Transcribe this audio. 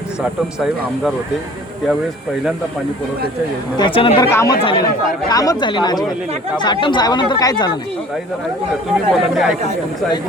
साटम साहेब आमदार होते त्यावेळेस पहिल्यांदा पाणी पुरवठ्याच्या योजनेला त्याच्यानंतर कामच झाले नाही, कामच झाले नाही अजिबात. साटम साहेबानंतर काहीच झालं नाही. काही जर ऐकून घ्या, तुम्ही बोला, मी ऐकून तुमचं ऐकून.